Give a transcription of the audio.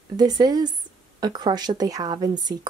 This is a crush that they have in secret.